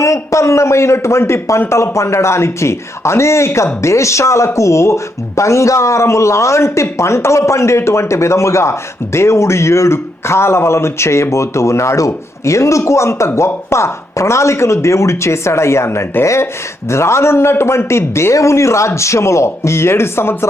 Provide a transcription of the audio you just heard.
సంపన్నమైనటువంటి పంటలు పండడానికి, అనేక దేశాలకు బంగారము లాంటి పంటలు పండేటువంటి విధముగా దేవుడు 7 కాలవలను చేయబోతూ ఉన్నాడు. ఎందుకు అంత గొప్ప ప్రణాళికను దేవుడు చేశాడయ్యా అనంటే, రానున్నటువంటి దేవుని రాజ్యములో ఈ 7 సంవత్సరాల